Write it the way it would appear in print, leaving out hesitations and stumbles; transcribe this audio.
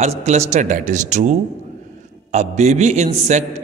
Cluster, that is true. A baby insect